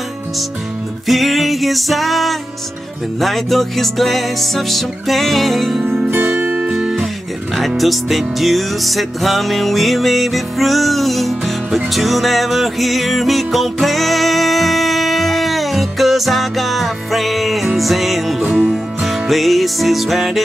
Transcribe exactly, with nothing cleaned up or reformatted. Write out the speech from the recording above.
The fear in his eyes when I took his glass of champagne. And I toasted you, said, honey, we may be through, but you never hear me complain. 'Cause I got friends in low places where they